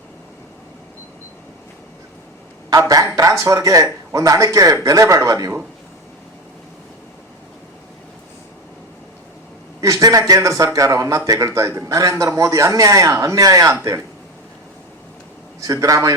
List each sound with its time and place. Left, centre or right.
2.6 s a man's voice: right
9.8 s a man's voice: right
15.6 s a man's voice: right